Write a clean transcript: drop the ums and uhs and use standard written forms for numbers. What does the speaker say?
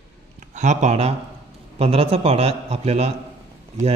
हा पाढा 15चा पाढा आपल्याला या.